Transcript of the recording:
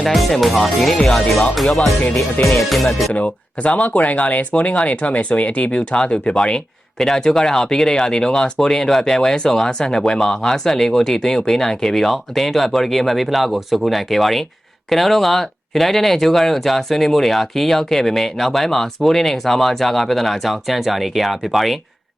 တိုက်စစ်မှူးဟာဒီနေ့နေရာဒီမှာဥရောပထိပ်သီးအသင်းရဲ့ပစ်မှတ်ဖြစ်သလိုကစားသမားကိုယ်တိုင်ကလည်း Sporting ကနေထွက်မယ်ဆိုရင်အတည်ပြုထားသူဖြစ်ပါတယ်။ဗစ်တာဂျိုကာရက်ဟာပြီးခဲ့တဲ့ရာသီတုန်းက Sporting အတွက်ပြိုင်ပွဲစုံ52ပွဲမှာ54ဂိုးထိသွင်းယူပေးနိုင်ခဲ့ပြီးတော့အသင်းအတွက်ပေါ်တူဂီအမှတ်ပေးဖလားကိုဆွတ်ခူးနိုင်ခဲ့ပါတယ်။ကနဦးတုန်းက United နဲ့ဂျိုကာရက်တို့ကြားဆွေးနွေးမှုတွေဟာခရီးရောက်ခဲ့ပေမဲ့နောက်ပိုင်းမှာ Sporting နဲ့ကစားသမားကြားကပြဿနာကြောင့်ကြန့်ကြာနေခဲ့ရတာဖြစ်ပါတယ်။